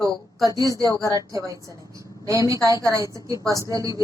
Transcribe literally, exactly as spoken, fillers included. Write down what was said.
कधीच देवघरात ठेवायचं नाही. नेहमी काय करायचं की बसलेली.